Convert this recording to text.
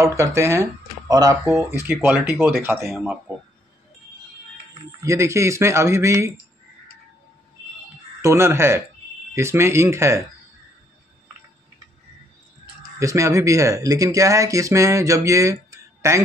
Out करते हैं और आपको इसकी क्वालिटी को दिखाते हैं हम आपको। ये देखिए, इसमें अभी भी टोनर है, इसमें इंक है, इसमें अभी भी है, लेकिन क्या है कि इसमें जब ये टैंक